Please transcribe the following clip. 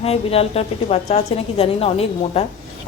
হয় বিড়ালটার পেটে বাচ্চা আছে নাকি জানি না, অনেক মোটা।